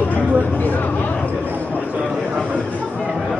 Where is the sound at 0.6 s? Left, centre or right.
Left.